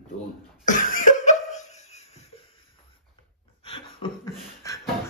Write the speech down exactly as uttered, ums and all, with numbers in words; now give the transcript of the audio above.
Don't.